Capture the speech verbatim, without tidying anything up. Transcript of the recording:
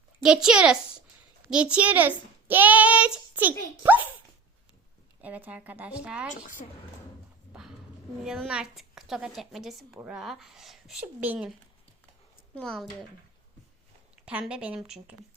Geçiyoruz. Geçiyoruz. Geçtik. Puf. Evet arkadaşlar. Çok güzel. Nilan'ın artık toka çekmecesi bura. Şu benim. Bunu alıyorum. Pembe benim çünkü.